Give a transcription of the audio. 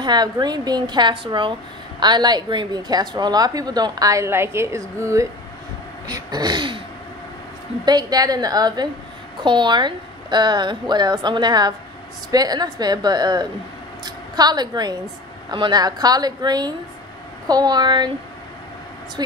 Have green bean casserole. I like green bean casserole. A lot of people don't. I like it. It's good. Bake that in the oven. Corn. What else? I'm gonna have spinach, not spinach, but collard greens. I'm gonna have collard greens, corn, sweet.